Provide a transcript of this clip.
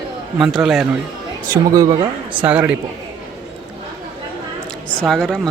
ಮಂತ್ರಾಲಯ ನೋಡಿ, ಶಿವಮೊಗ್ಗ ವಿಭಾಗ, ಸಾಗರ ಡಿಪೋ, ಸಾಗರ.